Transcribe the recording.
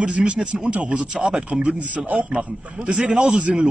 Würde, Sie müssen jetzt in Unterhose zur Arbeit kommen, würden Sie es dann auch machen? Das ist ja genauso sinnlos.